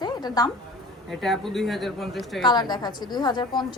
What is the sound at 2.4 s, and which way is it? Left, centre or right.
A woman's voice, centre.